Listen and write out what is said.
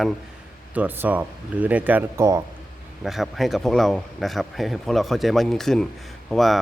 ตรวจสอบหรือในการกรอกนะครับให้กับพวกเรานะครับ ให้พวกเราเข้าใจมากยิ่งขึ้น เพราะว่า